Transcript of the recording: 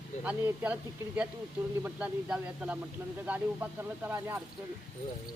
आणि त्याला तिकीट द्या, तू उतरून दे म्हटलं आणि जाऊया चला म्हटलं. नाही तर गाडी उभा करलं तर आणि अडचण.